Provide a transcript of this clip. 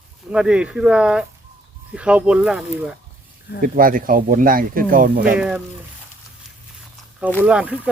งวดนี้คิดว่าสิเข้าบนล่างอีกละ คิดว่าสิเข้าบนล่างอีกคือเก่าบ่ครับ แม่นเข้าบนล่างคือ